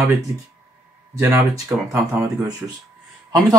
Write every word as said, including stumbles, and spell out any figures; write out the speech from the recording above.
Cenabetlik. Cenabet çıkamam. Tamam tamam hadi görüşürüz. Hamit.